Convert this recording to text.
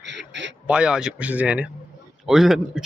Bayağı acıkmışız yani. O yüzden.